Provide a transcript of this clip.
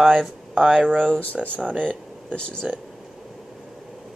5 I rows. That's not it. This is it.